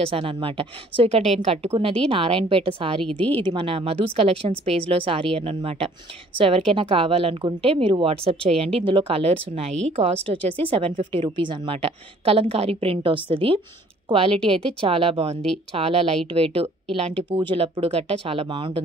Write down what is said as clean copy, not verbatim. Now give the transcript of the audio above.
చేశాను అనమాట. సో ఇక్కడ నేను కట్టుకున్నది నారాయణపేట శారీ. ఇది మన మధూస్ కలెక్షన్స్ పేజ్లో శారీ అని అనమాట. సో ఎవరికైనా కావాలనుకుంటే మీరు వాట్సాప్ చేయండి. ఇందులో కలర్స్ ఉన్నాయి. కాస్ట్ వచ్చేసి 750 రూపీస్ అనమాట. కలంకారీ ప్రింట్ వస్తుంది. క్వాలిటీ అయితే చాలా బాగుంది, చాలా లైట్ వెయిట్. ఇలాంటి పూజలప్పుడు గట్టా చాలా బాగుంటుంది.